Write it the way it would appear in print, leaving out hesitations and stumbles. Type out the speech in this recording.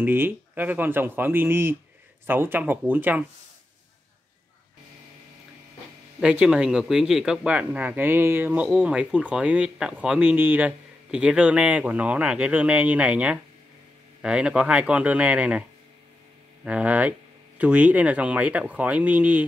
Lý các cái con dòng khói mini 600 hoặc 400. Đây trên màn hình của quý anh chị các bạn là cái mẫu máy phun khói tạo khói mini đây. Thì cái rơ ne của nó là cái rơ ne như này nhá. Đấy, nó có hai con rơ ne này này. Đấy, chú ý đây là dòng máy tạo khói mini.